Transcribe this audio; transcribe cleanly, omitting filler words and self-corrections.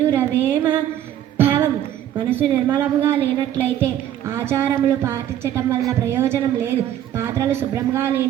రవేమ. భావం: మనసు నిర్మలముగా లేనట్లయితే ఆచారములు పాటించటం వల్ల ప్రయోజనం లేదు. పాత్రలు శుభ్రంగా లేని.